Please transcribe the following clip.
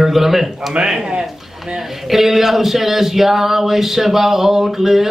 Amen. Amen. Amen. And Eliyahu said, as Yahweh Sevaot.